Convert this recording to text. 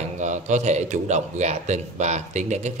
Có thể chủ động gạ tình và tiến đến cái.